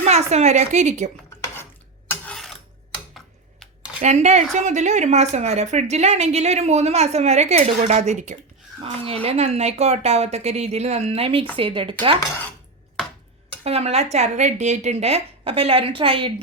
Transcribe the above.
മാസം വരെയൊക്കെ ഇരിക്കും. 2 ആഴ്ച മുതൽ ഒരു മാസം വരെ. ഫ്രിഡ്ജിലാണെങ്കിൽ ഒരു 3 മാസം വരെ കേടുകൂടാതിരിക്കും. മാങ്ങയിൽ നന്നായി കോട്ടാവത്തക്ക രീതിയിൽ നന്നായി മിക്സ് ചെയ്തെടുക്കുക. അപ്പോൾ നമ്മൾ അച്ചാർ റെഡി ആയിട്ടുണ്ട്. അപ്പോൾ എല്ലാവരും ട്രൈ ചെയ്ത്.